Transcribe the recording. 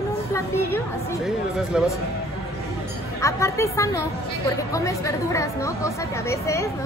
Un platillo así. Sí, esa es la base. Aparte es sano, porque comes verduras, ¿no? Cosa que a veces, ¿no?